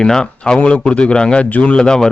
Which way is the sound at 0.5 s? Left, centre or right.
Left.